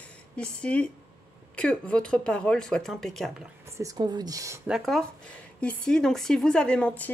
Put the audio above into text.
Ici, que votre parole soit impeccable. C'est ce qu'on vous dit, d'accord? Ici, donc si vous avez menti,